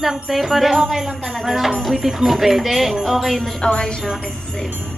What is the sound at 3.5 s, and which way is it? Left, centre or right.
Speech, left.